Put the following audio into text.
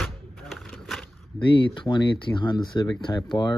The 2018 Honda Civic Type R.